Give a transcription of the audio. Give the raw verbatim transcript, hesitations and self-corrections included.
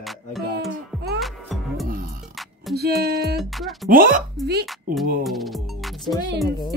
I got. J What? V. Whoa.